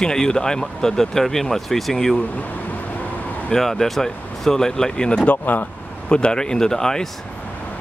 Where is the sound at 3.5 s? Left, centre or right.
Centre.